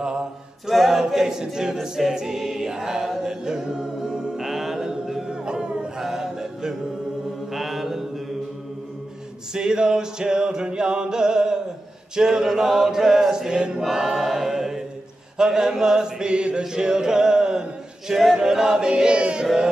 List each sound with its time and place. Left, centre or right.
0.0 s a capella: centre
0.7 s a capella: centre
1.4 s chant: centre
2.1 s choir: centre
3.3 s music: centre
4.5 s chant: centre
5.3 s music: right
6.0 s music: centre
7.5 s mantra: centre
9.5 s a sound: centre
12.2 s chant: centre
13.8 s choir: centre
15.3 s chant: centre
15.8 s a sound: centre